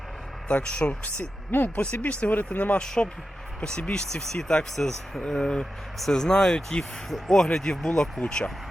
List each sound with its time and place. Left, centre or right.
0.5 s speech: left
1.5 s speech: left
1.7 s speech: left
2.8 s speech: centre